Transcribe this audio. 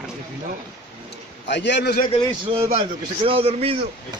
Ayer no sé qué le hizo a Osvaldo, que se quedó dormido.